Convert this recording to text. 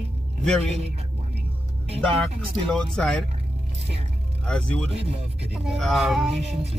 Very dark still outside, as you would.